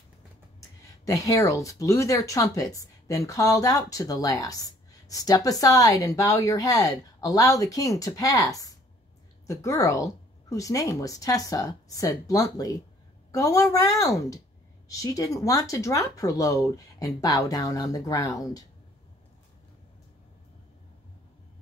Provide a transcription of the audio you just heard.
The heralds blew their trumpets, then called out to the lass, "Step aside and bow your head, allow the king to pass." The girl, whose name was Tessa, said bluntly, "Go around." She didn't want to drop her load and bow down on the ground.